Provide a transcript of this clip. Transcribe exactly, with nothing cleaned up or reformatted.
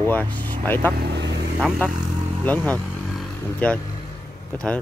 bảy tấc, tám tấc lớn hơn mình chơi có thể.